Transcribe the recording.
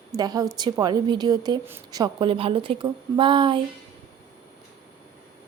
দেখা হচ্ছে পরের ভিডিওতে। সকলে ভালো থেকো, বাই।